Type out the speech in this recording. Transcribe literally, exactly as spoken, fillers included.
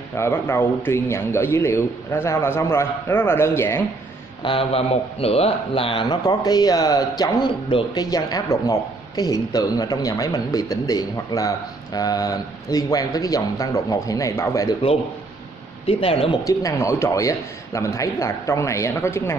Rồi bắt đầu truyền nhận gửi dữ liệu ra sao là xong rồi, nó rất là đơn giản. À, và một nữa là nó có cái uh, chống được cái tăng áp đột ngột, cái hiện tượng là trong nhà máy mình bị tĩnh điện hoặc là à, liên quan tới cái dòng tăng đột ngột thì này bảo vệ được luôn. Tiếp theo nữa, một chức năng nổi trội á, là mình thấy là trong này á, nó có chức năng.